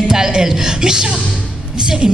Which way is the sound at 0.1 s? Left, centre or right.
Centre.